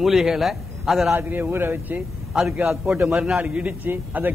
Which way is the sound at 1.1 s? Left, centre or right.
Right.